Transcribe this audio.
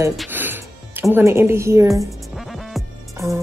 I'm gonna end it here.